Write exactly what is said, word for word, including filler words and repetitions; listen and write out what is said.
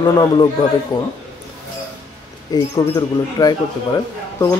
তুলনামূলকভাবে কম। এই কবুতরগুলো ট্রাই করতে পারেন। তো।